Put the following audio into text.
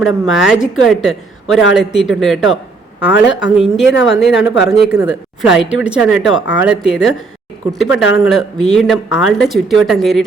നമ്മുടെ മാജിക്കുമായിട്ട് ഒരാൾ എത്തിയിട്ടുണ്ട് കേട്ടോ. ആള് അങ്ങ് ഇന്ത്യയിൽ നിന്നാണ് വന്നേന്നാണ് പറഞ്ഞേക്കുന്നത്. ഫ്ലൈറ്റ് പിടിച്ചാണ് കേട്ടോ ആളെത്തിയത്. കുട്ടിപ്പട്ടാളങ്ങൾ വീണ്ടും ആളുടെ ചുറ്റുവട്ടം കയറിയിട്ട്.